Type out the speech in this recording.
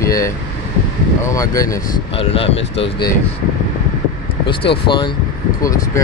Oh my goodness, I do not miss those days. It was still fun, cool experience.